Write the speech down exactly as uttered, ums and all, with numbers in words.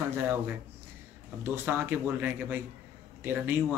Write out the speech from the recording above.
साल ज़ाया हो गए। अब दोस्त आके बोल रहे हैं कि भाई तेरा नहीं हुआ।